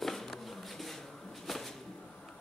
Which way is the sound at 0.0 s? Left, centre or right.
Centre.